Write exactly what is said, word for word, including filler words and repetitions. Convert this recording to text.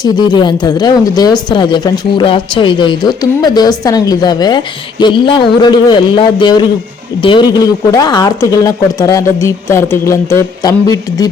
ಇದೀರಿ ಅಂತಂದರೆ ಒಂದು ದೇವಸ್ಥಾನ ಇದೆ ಫ್ರೆಂಡ್ಸ್, ಊರು ಆಚೆ ಇದೆ ಇದು. ತುಂಬ ದೇವಸ್ಥಾನಗಳಿದ್ದಾವೆ. ಎಲ್ಲ ಊರಲ್ಲಿರೋ ಎಲ್ಲ ದೇವರಿಗೂ ದೇವರುಗಳಿಗೂ ಕೂಡ ಆರತಿಗಳನ್ನ ಕೊಡ್ತಾರೆ. ಅಂದರೆ ದೀಪದ ಆರತಿಗಳಂತೆ, ತಂಬಿಟ್ಟು ದೀಪ.